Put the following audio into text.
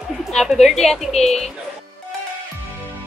Happy birthday, Ate Kay!